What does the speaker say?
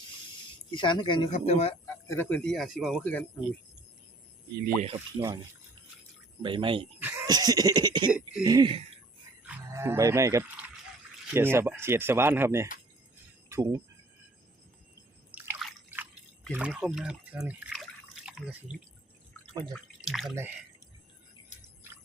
อีสานคือกันอยู่ครับ แต่ว่าแต่ละพื้นที่อาจสิเว้าบ่คือกัน อุ้ย อีหลีครับพี่น้อง ใบไม้ ใบไม้กับเขียดสะบานครับเนี่ย ถุง เปลี่ยนนิคมนะครับแถวนี้ มันก็สิบ่อยากปานใด